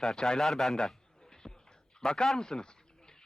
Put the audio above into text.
Çaylar benden. Bakar mısınız?